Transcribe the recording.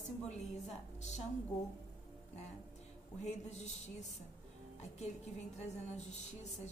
Simboliza Xangô, né? O rei da justiça, aquele que vem trazendo a justiça.